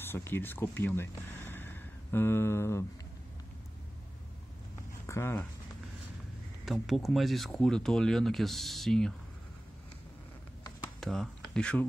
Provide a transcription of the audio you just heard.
Isso aqui eles copiam, né? Cara, tá um pouco mais escuro, eu tô olhando aqui assim, ó. Tá, deixa eu